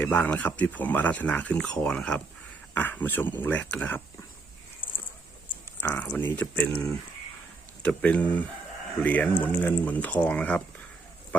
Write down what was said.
บ้างนะครับ ที่ผมอาราธนาขึ้นคอนะครับอ่ะมาชมองค์แรกกันนะครับ วันนี้จะเป็น เหรียญหมุนเงินหมุนทองนะครับ